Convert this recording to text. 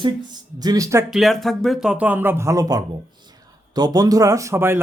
জিনিসটা ক্লিয়ার থাকবে তত আমরা ভালো পারবো। তো বন্ধুরা, সবাই।